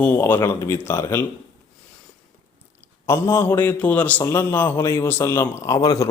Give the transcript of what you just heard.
அவர்கள் அறிவித்தார்கள், அல்லாஹுடைய தூதர் ஸல்லல்லாஹு அலைஹி வஸல்லம் அவர்கள்.